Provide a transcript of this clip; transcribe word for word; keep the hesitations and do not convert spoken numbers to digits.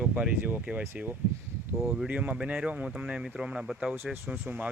સોપારી જેવો કહેવાય છે એવો. તો વિડીયોમાં બનાવી રહ્યો, હું તમને મિત્રો હમણાં બતાવું છે શું શું.